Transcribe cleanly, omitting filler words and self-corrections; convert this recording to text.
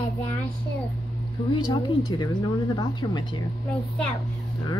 Who were you talking to? There was no one in the bathroom with you. Myself. All